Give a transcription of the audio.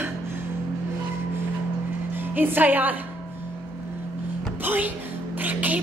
Ensaiar. Põe pra que?